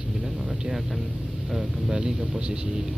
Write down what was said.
9, maka dia akan kembali ke posisi.